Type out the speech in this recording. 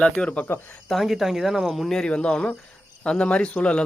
எல்லாத்தையும் ஒரு பக்கம் தாங்கி தாங்கி தான் நம்ம முன்னேறி வந்தாகணும். அந்த மாதிரி சூழலில்.